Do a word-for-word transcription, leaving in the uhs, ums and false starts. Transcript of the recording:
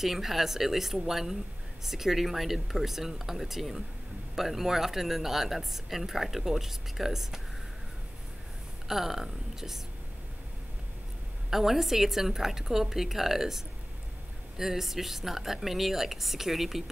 Team has at least one security-minded person on the team, but more often than not, that's impractical just because, um, just, I wanna say it's impractical because there's just not that many like security people.